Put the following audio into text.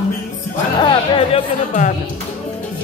Ah, perdeu porque não passa.